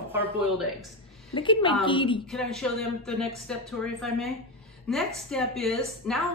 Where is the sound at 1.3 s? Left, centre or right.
Centre.